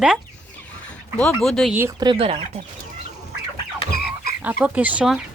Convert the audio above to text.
Бо буду їх прибирати. А поки що.